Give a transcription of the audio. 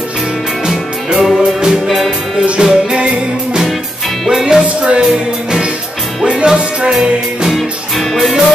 No one remembers your name when you're strange, when you're strange, when you're.